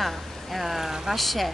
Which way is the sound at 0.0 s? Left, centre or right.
Centre.